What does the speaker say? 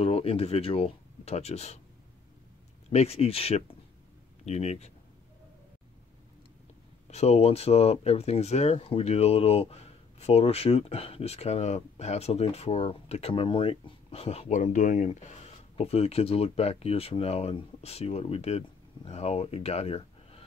Little individual touches. Makes each ship unique. So once everything's there, we did a little photo shoot, just kind of have something for to commemorate what I'm doing, and hopefully the kids will look back years from now and see what we did, how it got here.